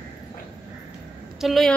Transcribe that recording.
चलो यहाँ।